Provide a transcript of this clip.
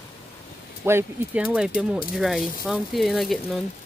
Wipe it and wipe your mouth dry. I'm tell you, you not get none.